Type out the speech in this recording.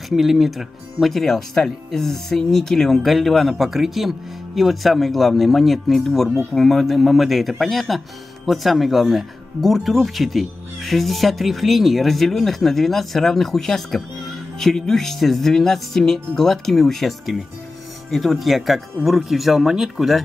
Миллиметров. Материал сталь с никелевым гальванопокрытием. И вот самое главное, монетный двор, буквы ММД, это понятно. Вот самое главное, гурт рубчатый, 60 рифлений, разделенных на 12 равных участков, чередующихся с 12 гладкими участками. Это вот я как в руки взял монетку, да?